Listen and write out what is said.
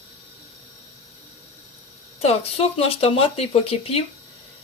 Так, сок наш томатний покипів.